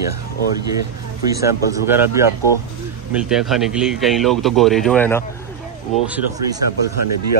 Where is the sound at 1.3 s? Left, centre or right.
Centre.